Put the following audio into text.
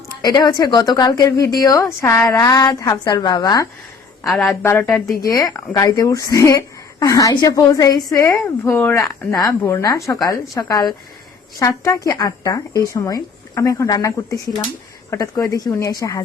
এটা হচ্ছে গতকালকের ভিডিও। সারা রাত হাফসার বাবা আর রাত 12টার দিকে গাড়িতে উঠছে, আইসা পৌঁছাইছে ভোর না, সকাল সকাল 7টা কি 8টা এই সময়। আমি এখন রান্না করতেছিলাম, হঠাৎ করে দেখি উনি এসে।